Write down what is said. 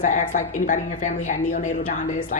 I asked, like, anybody in your family had neonatal jaundice?